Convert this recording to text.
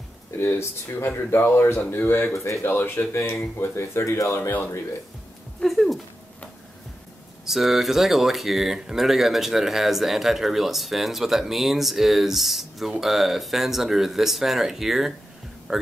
It is $200 on Newegg with $8 shipping with a $30 mail-in rebate. Woohoo! So if you'll take a look here, a minute ago I mentioned that it has the anti-turbulence fins. What that means is the fins under this fan right here are